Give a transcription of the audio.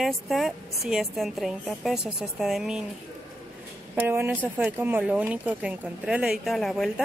Esta sí está en 30 pesos, esta de Mini. Pero bueno, eso fue como lo único que encontré. Le di toda la vuelta.